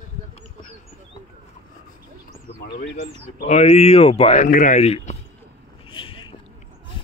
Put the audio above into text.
അയ്യോ, ഭയങ്കര അരി.